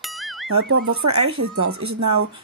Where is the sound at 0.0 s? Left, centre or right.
Centre.